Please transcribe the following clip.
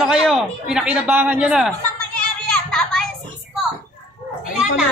Na kayo, pinakinabangan nyo na. Kung mangyari yan, tama yan si Isko. Kaya lang.